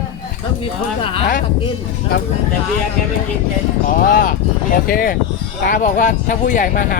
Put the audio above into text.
ถ้ามีคนจะหาก็กิน ครับ แต่เบียร์แกไม่กินแก อ๋อ โอเค ตาบอกว่าถ้าผู้ใหญ่มาหา